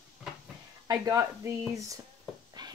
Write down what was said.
I got these.